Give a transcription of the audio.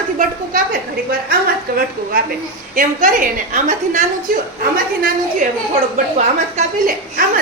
બટકું કાપે, ઘડીક વાર આમાં જ બટકું કાપે, એમ કરે. અને આમાંથી નાનું થયું, આમાંથી નાનું થયું, એમ થોડુંક બટકું આમાં જ કાપી લે, આમાં.